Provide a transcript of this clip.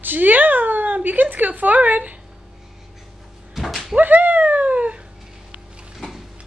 Jump! You can scoot forward. Woohoo!